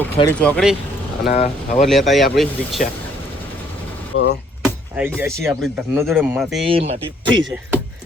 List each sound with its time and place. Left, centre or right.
0.2 s speech: centre
1.3 s speech: left
1.9 s speech: centre
4.1 s speech: left
4.6 s speech: centre
6.7 s speech: right
7.4 s speech: centre